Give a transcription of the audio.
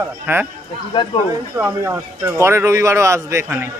হ্যাঁ, পরের রবিবারও আসবে এখানে।